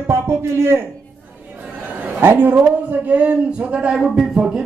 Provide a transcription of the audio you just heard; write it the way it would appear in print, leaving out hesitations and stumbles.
पापों के लिए। And you rose again so that I would be forgiven.